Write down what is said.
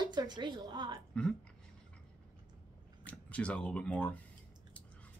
I like their trees a lot. Mm-hmm. She's had a little bit more.